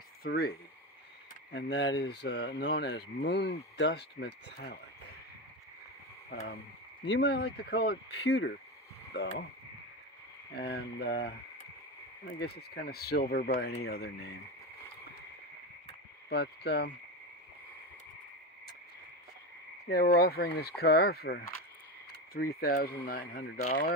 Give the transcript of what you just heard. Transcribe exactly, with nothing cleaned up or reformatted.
Three, and that is uh, known as Moon Dust Metallic. Um, you might like to call it pewter, though, and uh, I guess it's kind of silver by any other name. But um, yeah, we're offering this car for three thousand nine hundred dollars.